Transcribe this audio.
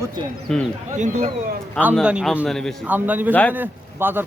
বুঝছেন? কিন্তু আমদানি আমদানি বেশি। আমদানি বেশি মানে বাজার।